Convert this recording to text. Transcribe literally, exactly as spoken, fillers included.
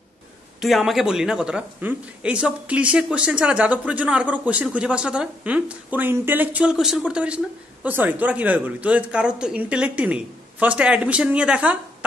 তুই আমাকে বললি না কথাটা? হুম, এইসব ক্লিশে কোশ্চেন ছাড়া যাদবপুরের জন্য আর কোনো কোশ্চেন খুঁজে পাস না তোরা? হুম, কোনো ইন্টেলেকচুয়াল কোশ্চেন করতে পারিস না? ও সরি, তোরা কিভাবে করবি? তোদের কারোর তো ইন্টেলেক্টই নেই। ফার্স্টে অ্যাডমিশন নিয়ে দেখা।